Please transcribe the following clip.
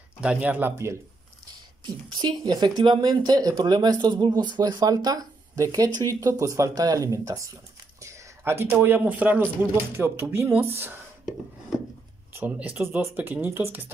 Dañar la piel. Sí, efectivamente, el problema de estos bulbos fue falta de qué, Chuyito? Pues falta de alimentación. Aquí te voy a mostrar los bulbos que obtuvimos. Son estos dos pequeñitos que están.